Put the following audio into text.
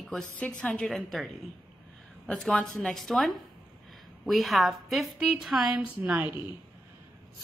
Equals 630. Let's go on to the next one. We have 50 times 90.